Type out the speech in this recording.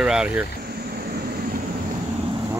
They're out of here.